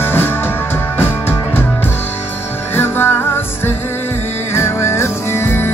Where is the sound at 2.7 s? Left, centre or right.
Left.